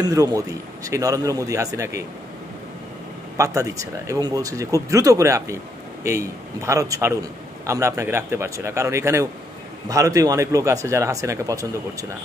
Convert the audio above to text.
নরেন্দ্র মোদী, সেই নরেন্দ্র মোদী হাসিনাকে পাত্তা দিচ্ছে না এবং বলছে যে খুব দ্রুত করে আপনি এই ভারত ছাড়ুন, আমরা আপনাকে রাখতে পারছি না। কারণ এখানেও ভারতেও অনেক লোক আছে যারা হাসিনাকে পছন্দ করছে না।